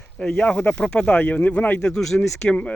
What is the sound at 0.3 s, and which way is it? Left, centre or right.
Speech, left.